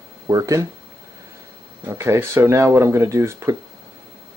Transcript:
Working. Okay, so now what I'm going to do is put